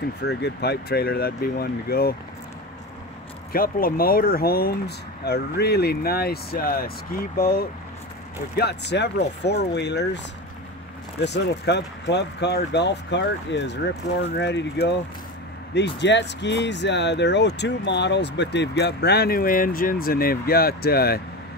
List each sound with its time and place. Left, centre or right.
0.2 s speech: left
3.5 s speech: left
11.2 s speech: left